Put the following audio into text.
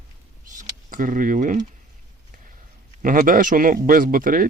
Скрили. Нагадаю, що воно без батарей.